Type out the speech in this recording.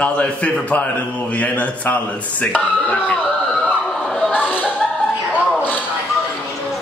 That was my favorite part of the movie. I know it sounded sick.